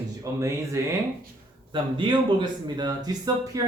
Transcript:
Amazing. 그다음 니은 보겠습니다. Disappear.